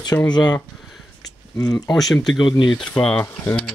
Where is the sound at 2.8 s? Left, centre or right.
Centre.